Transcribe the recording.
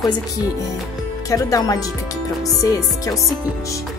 Coisa que quero dar uma dica aqui pra vocês, que é o seguinte.